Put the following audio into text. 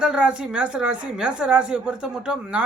முதல் ராசி மேச ராசி. மேச ராசியை பொறுத்த மட்டும்